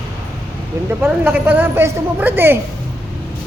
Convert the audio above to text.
Ganda pa rin, laki pa na ng pwesto mo, Brad eh.